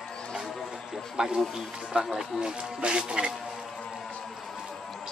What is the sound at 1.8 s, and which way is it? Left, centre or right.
Speech, centre.